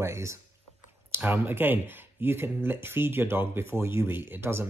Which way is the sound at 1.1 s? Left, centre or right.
Right.